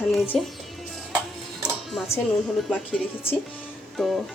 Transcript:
এই যে মাছে নুন হলুদ মাখিয়ে রেখেছি। তো।